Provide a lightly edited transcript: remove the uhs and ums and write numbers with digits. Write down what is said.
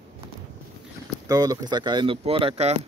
Todo lo que está cayendo por acá.